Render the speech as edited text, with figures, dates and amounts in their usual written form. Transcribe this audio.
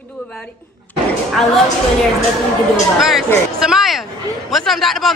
Do about it. I love you and there's nothing you can do about it. First, Samaya, what's something Dr. Bo